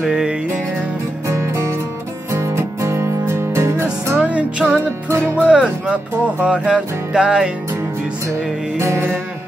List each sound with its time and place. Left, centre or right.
0.1 s music: centre
1.2 s music: right
4.2 s music: centre
8.7 s music: right